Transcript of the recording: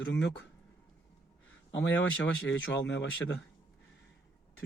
Durum yok. Ama yavaş yavaş çoğalmaya başladı.